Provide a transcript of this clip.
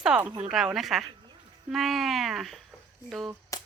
สองของเรานะคะ แน่ ดู